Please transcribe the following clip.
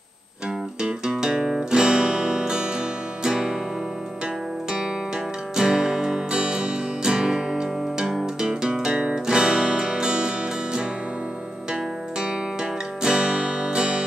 (no speech)